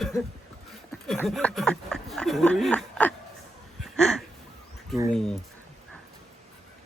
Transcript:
อุ้ย จุง